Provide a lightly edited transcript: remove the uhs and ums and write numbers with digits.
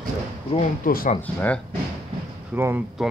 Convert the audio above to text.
フロントしたんですね。フロント。